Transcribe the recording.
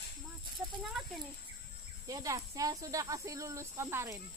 Saya penyangat ini? Tiada, saya sudah kasih lulus kemarin.